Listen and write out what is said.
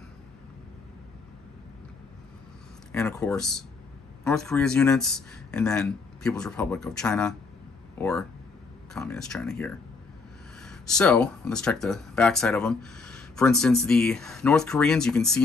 And of course, North Korea's units, and then People's Republic of China, or Communist China here. So let's check the backside of them. For instance, the North Koreans, you can see